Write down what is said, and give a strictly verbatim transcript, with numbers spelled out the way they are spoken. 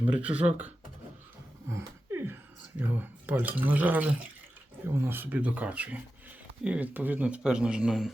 Рычажок. О, і його пальцем нажали, і воно собі докачує. І відповідно тепер нажимаємо.